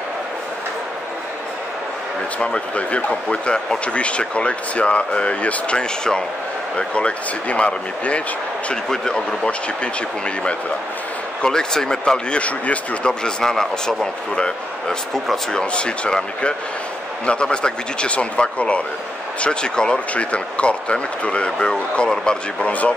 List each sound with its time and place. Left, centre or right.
2.3 s speech: left
8.8 s speech: centre
11.4 s speech: centre
12.1 s speech: left
13.2 s speech: centre
22.7 s speech: left